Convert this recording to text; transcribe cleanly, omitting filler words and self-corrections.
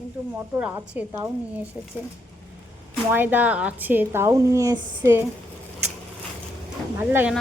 কিন্তু মটর আছে তাও নিয়ে এসেছে, ময়দা আছে তাও নিয়ে এসছে। ভাল লাগে না।